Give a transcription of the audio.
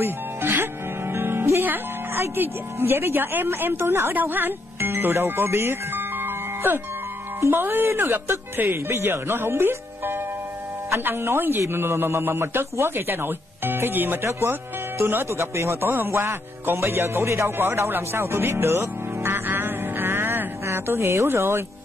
Hả? Vậy hả? À, vậy bây giờ em tôi nó ở đâu hả anh? Tôi đâu có biết. Mới nó gặp tức thì bây giờ nó không biết. Anh ăn nói gì mà trớt quớt vậy cha nội? Cái gì mà trớt quớt? Tôi nói tôi gặp Quyền hồi tối hôm qua, còn bây giờ cổ đi đâu, cổ ở đâu làm sao tôi biết được? À, tôi hiểu rồi.